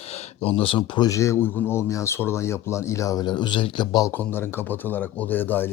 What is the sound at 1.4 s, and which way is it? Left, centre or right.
Speech, left.